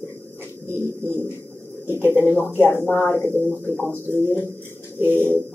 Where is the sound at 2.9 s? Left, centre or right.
Left.